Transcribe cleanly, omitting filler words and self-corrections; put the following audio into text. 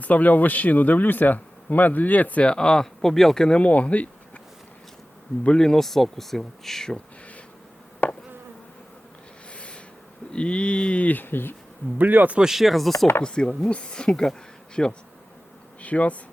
Вставляв вощину, дивлюся, мед лється, а побілки нема. І, блін, оса вкусила. Чорт. І блядство, ще раз оса вкусила. Ну, сука. Щас. Щас.